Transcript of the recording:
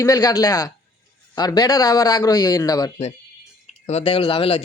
Female guard লেখা। আর better আবার আগ্রহী হইেন না, আবার আবার দেখা গেলো ঝামেলা।